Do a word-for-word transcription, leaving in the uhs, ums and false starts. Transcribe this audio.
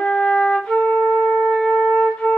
(no speech)